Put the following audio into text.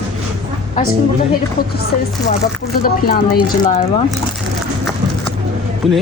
Aşkım, burada Harry Potter serisi var. Bak, burada da planlayıcılar var. Bu ne?